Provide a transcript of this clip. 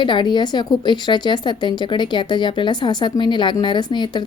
डाळी अशा खूप एक्स्ट्राचे असतात त्यांच्याकडे की आता जे आपल्याला 6-7 महिने लागणारच नाही, तर.